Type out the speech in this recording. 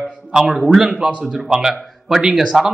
அவங்களுக்கு உள்ளன் கிளாத்ஸ் வச்சிருப்பாங்க. பட் இங்கே சடனாக